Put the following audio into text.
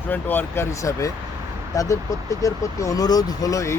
Worker হিসাবে তাদের প্রত্যেকের প্রতি অনুরোধ হলো এই।